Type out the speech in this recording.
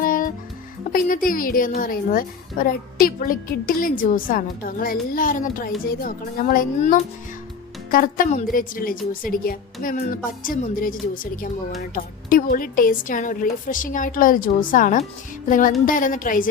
അപ്പോൾ ഇന്നത്തെ ഈ വീഡിയോ എന്ന് പറയുന്നത് ഒരു അടിപൊളി കിടിലൻ ജ്യൂസാണ് കേട്ടോ. നിങ്ങളെല്ലാവരും ഒന്ന് ട്രൈ ചെയ്ത് നോക്കണം. നമ്മളെന്നും കറുത്ത മുന്തിരി വെച്ചിട്ടല്ലേ ജ്യൂസ് അടിക്കുക. അപ്പോൾ നമ്മളൊന്ന് പച്ച മുന്തിരി വെച്ച് ജ്യൂസ് അടിക്കാൻ പോവുകയാണ് കേട്ടോ. അടിപൊളി ടേസ്റ്റാണ്, ഒരു റീഫ്രഷിംഗ് ആയിട്ടുള്ള ഒരു ജ്യൂസാണ്. അപ്പോൾ നിങ്ങൾ എന്തായാലും ഒന്ന് ട്രൈ.